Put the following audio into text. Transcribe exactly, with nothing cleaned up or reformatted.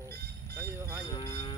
Casi dos años.